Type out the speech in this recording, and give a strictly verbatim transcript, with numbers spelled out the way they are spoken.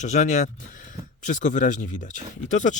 Rozszerzenie, wszystko wyraźnie widać. I to, co